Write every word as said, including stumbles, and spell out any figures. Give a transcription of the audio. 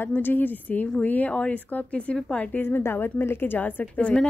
मुझे ही रिसीव हुई है और इसको आप किसी भी पार्टीज़ में दावत में लेके जा सकते हो। इसमें ना।